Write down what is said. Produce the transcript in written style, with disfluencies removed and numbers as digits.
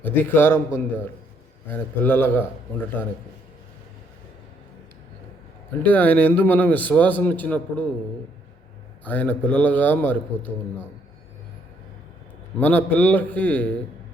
అధికారం పొందారు ఆయన పిల్లలుగా ఉండటానికి. అంటే ఆయన యందు మనం విశ్వాసం ఇచ్చినప్పుడు ఆయన పిల్లలుగా మారిపోతూ ఉన్నాం. మన పిల్లలకి.